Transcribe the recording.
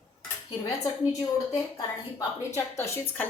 हिरव्या चटणीची ओढते, कारण ही पापडी चाट तशीच खाल्ली.